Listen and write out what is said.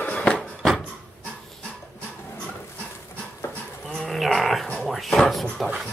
Ой, сейчас вот так.